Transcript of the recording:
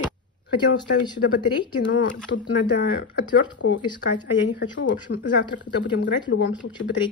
Хотела вставить сюда батарейки, но тут надо отвертку искать, а я не хочу. В общем, завтра, когда будем играть, в любом случае батарейки.